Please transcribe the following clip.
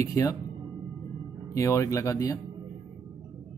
देखिए आप, ये और एक लगा दिया।